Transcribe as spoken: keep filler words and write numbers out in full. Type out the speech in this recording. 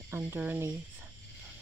underneath.